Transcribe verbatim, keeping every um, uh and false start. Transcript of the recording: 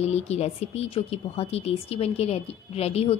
की रेसिपी जो कि बहुत ही टेस्टी बन के रेडी रेडी होती।